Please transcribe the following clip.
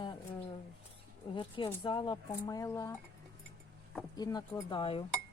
Огірки взяла, помила і накладаю.